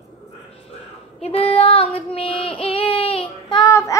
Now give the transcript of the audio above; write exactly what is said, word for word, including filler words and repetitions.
You belong with me. Of